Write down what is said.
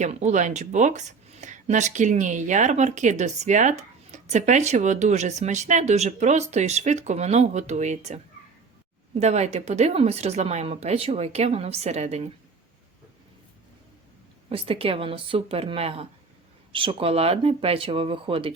У ланчбокс, на шкільні ярмарки, до свят. Це печиво дуже смачне, дуже просто і швидко воно готується. Давайте подивимось, розламаємо печиво, яке воно всередині. Ось таке воно супер-мега шоколадне, печиво виходить.